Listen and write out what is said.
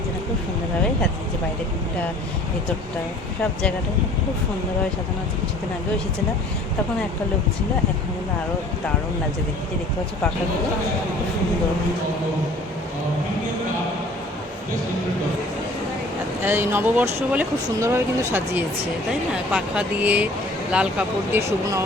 খুব সুন্দরভাবে সাজিয়েছে বাইরেরটা, ভেতরটা, সব জায়গাটা খুব সুন্দরভাবে সাজানো আছে। কিছুদিন আগেও এসেছিলাম, তখন একটা লোক ছিল, এখন কিন্তু আরও দারুণ লাগছে দেখতে। দেখতে পাচ্ছ পাখাগুলো খুব সুন্দর। এই নববর্ষ বলে খুব সুন্দরভাবে কিন্তু সাজিয়েছে, তাই না? পাখা দিয়ে, লাল কাপড় দিয়ে শুভ।